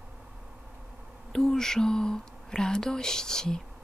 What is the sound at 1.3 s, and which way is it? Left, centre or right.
Speech, centre.